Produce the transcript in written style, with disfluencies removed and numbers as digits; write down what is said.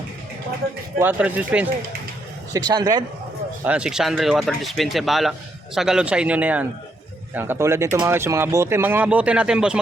Water dispenser. 600? Ah, 600 water dispenser. Bahala. Sa galon sa inyo na yan. Yan, katulad nito mga guys, yung mga bote. Mga bote natin, boss.